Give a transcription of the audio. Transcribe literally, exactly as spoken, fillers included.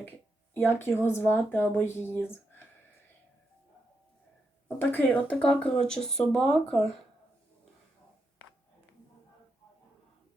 Як його звати або її. Отакий, отака, коротше, собака.